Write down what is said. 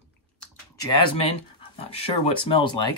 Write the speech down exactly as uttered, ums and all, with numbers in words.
Jasmine, I'm not sure what smells like.